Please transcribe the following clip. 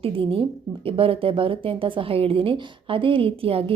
ಇಟ್ಟಿದ್ದೀನಿ, ಬರುತ್ತೆ ಬರುತ್ತೆ ಅಂತ ಸಹ ಹೇಳಿದ್ದೀನಿ. ಅದೇ ರೀತಿಯಾಗಿ.